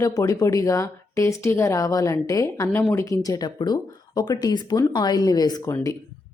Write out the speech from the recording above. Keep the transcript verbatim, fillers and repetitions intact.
పొడి పొడిగా టేస్టీగా రావాలంటే అన్నం ఉడికించేటప్పుడు ఒక టీ స్పూన్ ఆయిల్ని వేసుకోండి.